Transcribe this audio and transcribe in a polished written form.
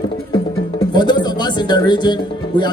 For those of us in the region, we are.